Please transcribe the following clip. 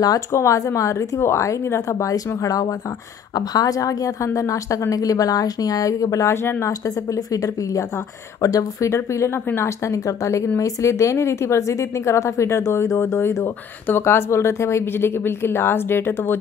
बलाज को आवाज़ें मार रही थी, वो आ ही नहीं रहा था, बारिश में खड़ा हुआ था। अब हाज आ गया था अंदर नाश्ता करने के लिए, बलाज नहीं आया क्योंकि बलाज ने नाश्ते से पहले फीडर पी लिया था और जब वो फीडर पी ले ना फिर नाश्ता नहीं करता, लेकिन मैं इसलिए दे नहीं रही थी, पर ज़िद इतनी कर रहा था फीडर दो ही दो, दो ही दो। तो वकास बोल रहे थे भाई बिजली के बिल की लास्ट डेट है तो वो।